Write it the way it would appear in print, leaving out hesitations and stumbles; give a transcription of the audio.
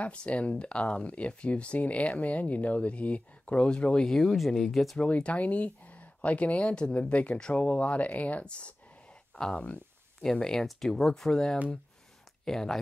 And if you've seen Ant-Man, you know that he grows really huge and he gets really tiny like an ant, and that they control a lot of ants. And the ants do work for them. And I